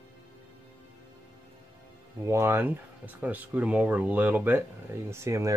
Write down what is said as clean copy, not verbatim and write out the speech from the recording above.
One. Just going to scoot them over a little bit. You can see them there.